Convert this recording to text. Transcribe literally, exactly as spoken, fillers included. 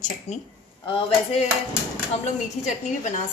चटनी। वैसे हम लोग मीठी चटनी भी बना।